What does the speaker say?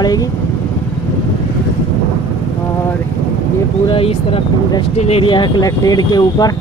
पड़ेगी। और ये पूरा इस तरफ इंडस्ट्रियल एरिया है कलेक्ट्रेट के ऊपर।